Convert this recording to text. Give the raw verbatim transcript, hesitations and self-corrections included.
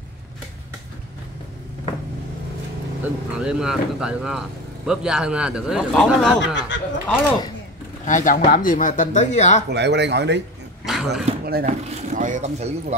Ngồi lên nha, từ từ nha. Bóp da hơn nha, đừng có đừng có luôn. Có luôn. Hai chồng làm gì mà tình tứ gì hả? Cô Lệ qua đây ngồi đi. Qua đây nè, ngồi tâm sự với cô Lệ.